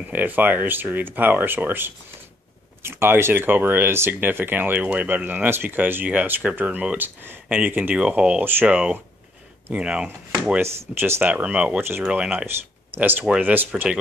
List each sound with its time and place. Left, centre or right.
0.1 s speech: right
10.6 s speech: right
11.3 s speech: centre
12.4 s speech: right